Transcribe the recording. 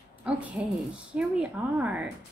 Okay, here we are.